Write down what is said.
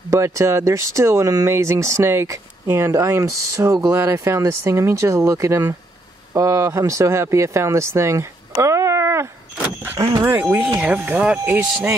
But they're still an amazing snake, and I am so glad I found this thing. I mean, just look at him. Oh, I'm so happy I found this thing. Ah! Alright, we have got a snake.